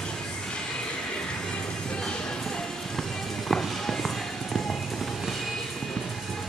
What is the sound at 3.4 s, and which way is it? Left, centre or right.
Music, centre.